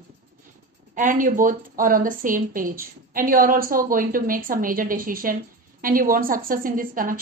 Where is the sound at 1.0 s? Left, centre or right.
Right.